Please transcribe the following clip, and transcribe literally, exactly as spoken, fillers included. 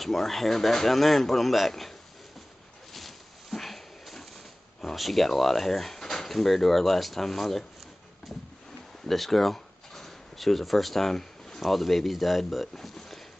Some more hair back on there and put them back. Well, she got a lot of hair compared to our last time mother. This girl, she was the first time all the babies died, but.